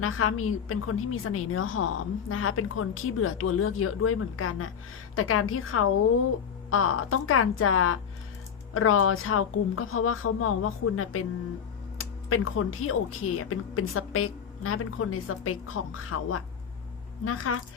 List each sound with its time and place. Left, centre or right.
0.0 s a woman's voice: left